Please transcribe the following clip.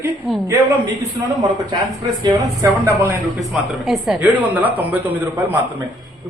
కేవలం మీకు ఇస్తున్నాను మరొక ఛాన్స్ ప్రైస్, కేవలం ₹799 మాత్రమే. Yes, sir. ₹799 మాత్రమే.